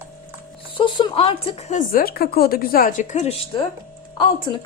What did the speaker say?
Sosum artık hazır. Kakao da güzelce karıştı. Altını